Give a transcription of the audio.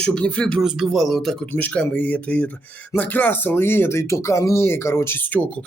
Щоб нефрит розбивали отак от мішками і это, і это. Накрасили і это, і то камней, короче, стекол.